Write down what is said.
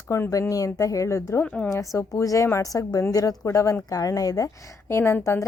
ಬನ್ನಿ ಅಂತ ಹೇಳಿದ್ರು. ಸೊ ಪೂಜೆ ಮಾಡ್ಸೋಕೆ ಬಂದಿರೋದು ಕೂಡ ಒಂದು ಕಾರಣ ಇದೆ. ಏನಂತಂದರೆ.